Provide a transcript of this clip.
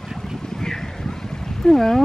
Hello.